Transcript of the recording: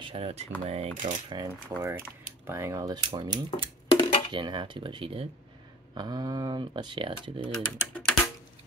Shout out to my girlfriend for buying all this for me. She didn't have to, but she did. Let's do the.